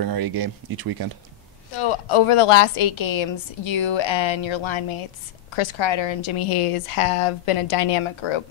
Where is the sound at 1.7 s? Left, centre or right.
Left.